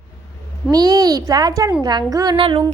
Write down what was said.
มีพระฉันกลางคืนนะลุง